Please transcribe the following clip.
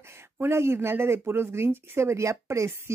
Una guirnalda de puros Grinch y se vería precioso.